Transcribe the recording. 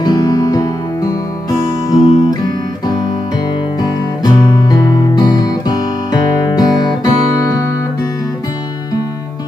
(no speech)